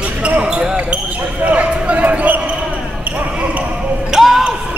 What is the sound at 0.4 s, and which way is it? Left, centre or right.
Basketball bounce, right.